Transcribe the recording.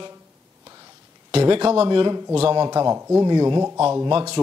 Gebe kalamıyorum. O zaman tamam, o miyomu almak